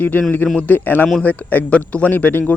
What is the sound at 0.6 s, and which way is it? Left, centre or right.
Speech, left.